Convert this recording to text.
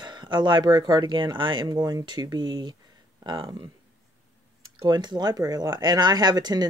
A library card again. I am going to be going to the library a lot. And I have a tendency